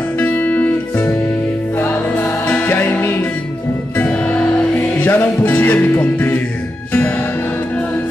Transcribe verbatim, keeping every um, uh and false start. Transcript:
Que há em mim já não podia me conter.